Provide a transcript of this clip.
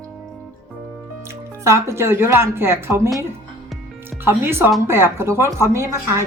สาวไปเจออยู่ร้านแขกเขามีสองแบบค่ะทุกคนเขามีมาขาย